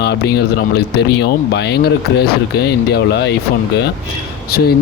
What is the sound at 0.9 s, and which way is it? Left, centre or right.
Speech, left.